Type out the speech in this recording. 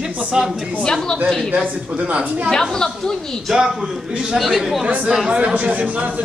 Я була в Києві. 9, 10, 11. Я була в ту ніч. Дякую. Рішення І нікого. Все.